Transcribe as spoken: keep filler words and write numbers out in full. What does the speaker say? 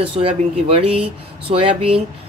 Soybean की वड़ी, soybean.